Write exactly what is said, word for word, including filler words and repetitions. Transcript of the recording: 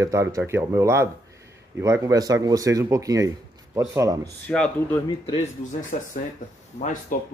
Proprietário está aqui ao meu lado e vai conversar com vocês um pouquinho aí. Pode falar, meu. Sea-Doo dois mil e treze, duzentos e sessenta, mais top.